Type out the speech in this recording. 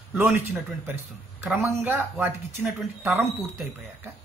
Loan ఇచ్చినటువంటి పరిస్థితి ఉంది. క్రమంగా వాటికి ఇచ్చినటువంటి టర్మ్ పూర్తి అయిపోయాక.